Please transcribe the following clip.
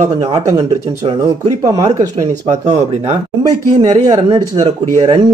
கொஞ்சம் ஆட்டம் கண்டுருச்சுன்னு சொல்லணும். குறிப்பா மார்க்கஸ் ஸ்டோயினிஸ் பார்த்தோம் அப்படின்னா மும்பைக்கு நிறைய ரன் அடிச்சு தரக்கூடிய ரன்.